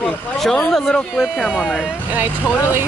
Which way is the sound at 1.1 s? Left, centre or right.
Centre.